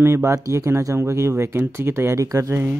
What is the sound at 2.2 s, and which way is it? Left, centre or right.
Speech, right.